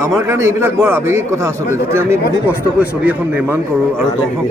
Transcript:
আমাৰ কাৰণে এইবিলাক বৰ আৱেগিক কথা আচলতে, যেতিয়া আমি বহু কষ্ট কৰি ছবি এখন নিৰ্মাণ কৰোঁ আৰু দৰ্শক।